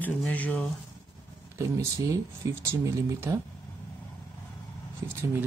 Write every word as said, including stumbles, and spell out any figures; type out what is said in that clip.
To measure, let me see, fifty millimeter, fifty millimeter.